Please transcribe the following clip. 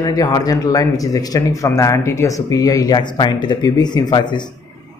Horizontal line which is extending from the anterior superior iliac spine to the pubic symphysis.